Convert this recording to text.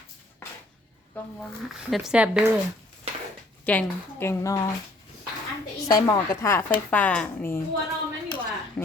แซ่บๆเด้อ แกงหน่อ ใส่หม้อกระทะไฟฟ้านี่ กลัวเราไม่อยู่อ่ะ